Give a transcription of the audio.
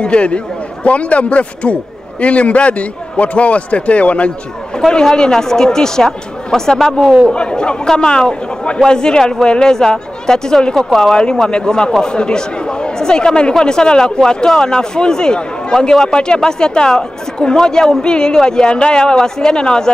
Bungeni kwa muda mrefu tu, ili mradi watu hao wasitetee wananchi. Kweli hali inasikitisha kwa sababu kama waziri alivyoeleza, tatizo liko kwa walimu wamegoma kuwafundisha. Sasa kama ilikuwa ni swala la kuwatoa wanafunzi, wangewapatia basi hata siku moja au mbili ili wajiandae, wawasiliane na wazazi.